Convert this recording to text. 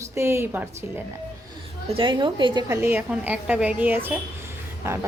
বুঝতেই পারছিলে না। তো যাই হোক, এই যে খালি এখন একটা ব্যাগই আছে আর।